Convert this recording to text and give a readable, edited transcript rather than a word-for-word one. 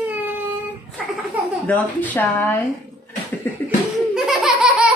Don't be shy.